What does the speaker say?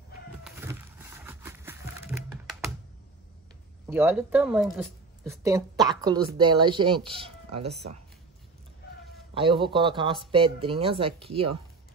E olha o tamanho dos tentáculos dela, gente. Olha só. Aí eu vou colocar umas pedrinhas aqui, ó.